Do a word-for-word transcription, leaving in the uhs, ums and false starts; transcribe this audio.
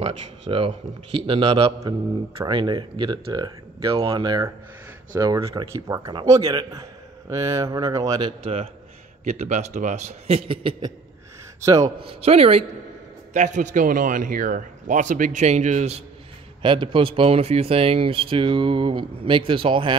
Much. So I'm heating the nut up and trying to get it to go on there. So we're just gonna keep working on it. We'll get it. Yeah, we're not gonna let it uh, get the best of us. so, so at any rate, that's what's going on here. Lots of big changes. Had to postpone a few things to make this all happen.